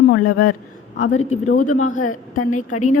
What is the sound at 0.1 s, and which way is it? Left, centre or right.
Speech, left.